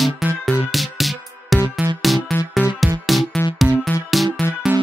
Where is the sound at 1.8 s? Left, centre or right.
Right.